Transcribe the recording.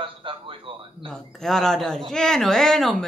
በቃ የአራዳ ልጅ ይሄ ነው፣ ይሄ ነው።